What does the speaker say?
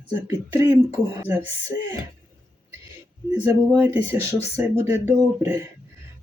За підтримку, за все. Не забувайтеся, що все буде добре.